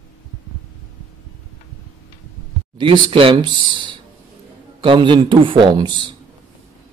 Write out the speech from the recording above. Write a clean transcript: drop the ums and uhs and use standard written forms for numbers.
These clamps comes in two forms.